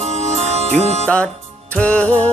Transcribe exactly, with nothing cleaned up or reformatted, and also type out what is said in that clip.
จึงตัดเธอ